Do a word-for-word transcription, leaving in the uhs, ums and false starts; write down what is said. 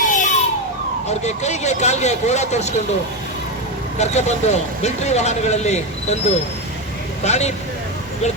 ಅವ್ರಿಗೆ ಕೈಗೆ ಕಾಲ್ಗೆ ಗೋಳ ತೋರಿಸ್ಕೊಂಡು ಕರ್ಕೊಬಂದು ಮಿಲಿಟರಿ ವಾಹನಗಳಲ್ಲಿ ತಂದು ಪ್ರಾಣಿಗಳ.